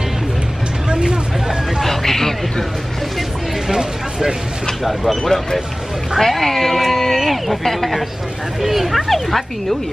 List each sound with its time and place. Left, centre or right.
0.8 s vehicle: right
1.8 s a sound: centre
3.6 s vehicle: centre
4.8 s speech: centre
5.2 s speech: centre
8.5 s speech: centre